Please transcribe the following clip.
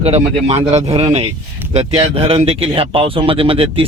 कडं म्हणजे मांजरा धरण आहे, तर त्या धरण देखील ह्या पावसामध्ये म्हणजे 30.